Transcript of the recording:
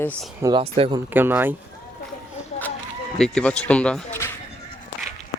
রাস্তায় এখন কেউ নাই, দেখতে পাচ্ছ তোমরা।